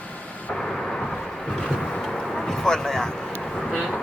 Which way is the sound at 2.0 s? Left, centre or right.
Centre.